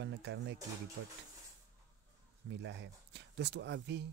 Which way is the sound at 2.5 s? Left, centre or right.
Right.